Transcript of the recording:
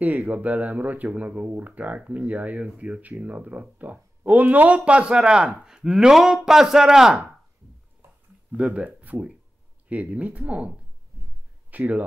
Ég a belem, rotyognak a hurkák, mindjárt jön ki a csinnadratta. Oh, no pasarán! No pasarán! Böbe, fúj. Hédi, mit mond? Csilla.